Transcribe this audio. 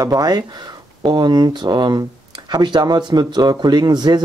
Dabei und habe ich damals mit Kollegen sehr, sehr